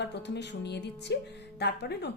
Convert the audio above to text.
প্রথমে শুনিয়ে দিচ্ছি, তারপরে।